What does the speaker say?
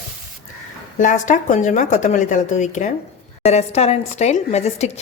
லாஸ்ட்டாக கொஞ்சமாக கொத்தமல்லி தழை தூவிக்கிறேன். Restaurant style Majestic.